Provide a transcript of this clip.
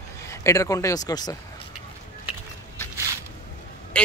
এটার কোনটা ইউজ করছে?